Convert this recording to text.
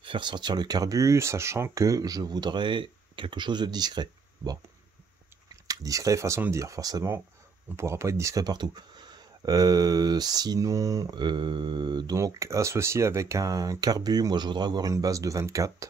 Faire sortir le carbu, sachant que je voudrais quelque chose de discret. Bon, discret, façon de dire, forcément, on ne pourra pas être discret partout. Sinon, donc associé avec un carbu, moi je voudrais avoir une base de 24.